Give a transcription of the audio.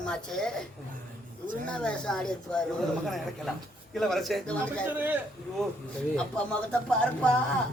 மாச்சு இவரு என்ன வேஷம் ஆடி இருப்பாரு? மகனை இறக்கலாம். இளவரசே. இது வந்துட்டாரு. ஐயோ. அப்பா முகத்தை பாருப்பா.